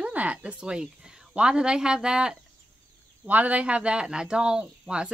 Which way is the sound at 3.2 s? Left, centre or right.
Right.